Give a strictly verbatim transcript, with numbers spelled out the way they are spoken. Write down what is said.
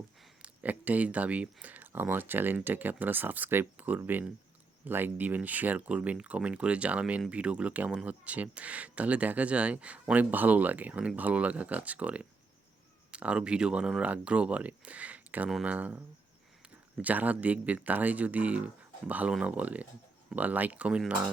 একটাই দাবি, আমার চ্যানেলটাকে আপনারা সাবস্ক্রাইব করবেন, লাইক দিবেন, শেয়ার করবেন, কমেন্ট করে জানাবেন ভিডিওগুলো কেমন হচ্ছে। তাহলে দেখা যায় অনেক ভালো লাগে, অনেক ভালো লাগা কাজ করে, আরও ভিডিও বানানোর আগ্রহ বাড়ে। কেননা যারা দেখবে তারাই যদি ভালো না বলে বা লাইক কমেন্ট না।